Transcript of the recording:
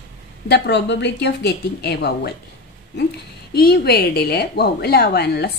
The probability of getting a vowel. ഈ വേർഡിൽ വവ്വലാവാനുള്ള